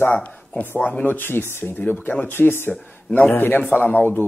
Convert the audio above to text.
Conforme notícia, entendeu? Porque a notícia, não querendo falar mal do